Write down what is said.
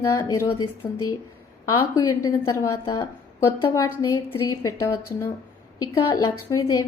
నిరోధిస్తుంది. ఆకు ఎండిన తర్వాత కొత్త వాటిని తిరిగి పెట్టవచ్చును. ఇక లక్ష్మీదేవి.